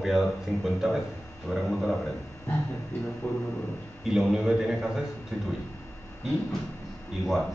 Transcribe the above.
Copiado 50 veces, tú verás cómo te la aprendes. Y 2 por 1 por 2. Y lo único que tienes que hacer es sustituir. Y igual.